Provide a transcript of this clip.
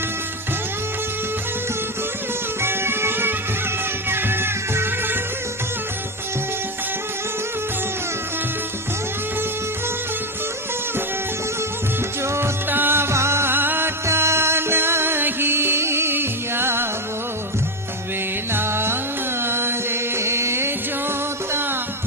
જોતા વાટ નહીં આવો વેલા રે, જોતા.